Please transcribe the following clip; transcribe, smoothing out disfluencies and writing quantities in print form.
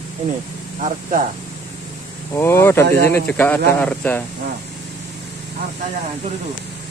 Ini arca. Oh, dan di sini juga ada arca. Nah, arca yang hancur itu.